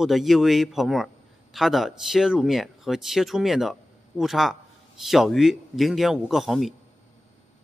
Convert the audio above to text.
的 EVA 泡沫，它的切入面和切出面的误差小于0.5个毫米。